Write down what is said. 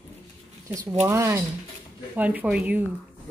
Just one. One for you.